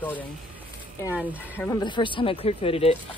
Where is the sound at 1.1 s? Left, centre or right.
Centre.